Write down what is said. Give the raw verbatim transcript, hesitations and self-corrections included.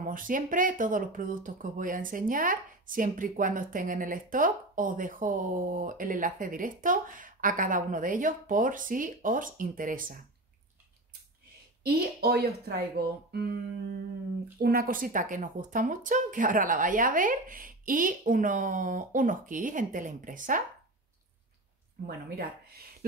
Como siempre, todos los productos que os voy a enseñar, siempre y cuando estén en el stock, os dejo el enlace directo a cada uno de ellos por si os interesa. Y hoy os traigo mmm, una cosita que nos gusta mucho, que ahora la vais a ver, y uno, unos kits en tela impresa. Bueno, mirad.